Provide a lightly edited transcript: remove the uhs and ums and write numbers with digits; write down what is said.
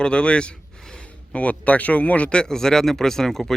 Продались. От, так що можете з зарядним пристроєм купити.